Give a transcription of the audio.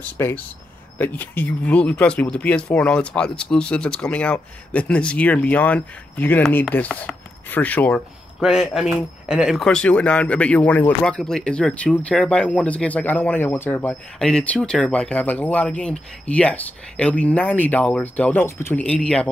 Space that you really trust me with the PS4 and all its hot exclusives that's coming out in this year and beyond, you're gonna need this for sure. Granted, I mean, and of course you whatnot, I bet you're wondering what RocketPlay is. There a 2 terabyte one? Just in case, like, I don't want to get 1 terabyte. I need a 2 terabyte. I have like a lot of games. Yes, it'll be $90 though. No, it's between 80. Yeah,